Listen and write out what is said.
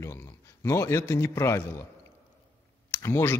Но это не правило. Может